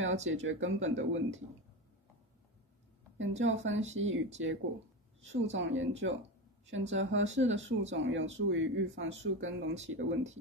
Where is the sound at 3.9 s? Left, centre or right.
Right.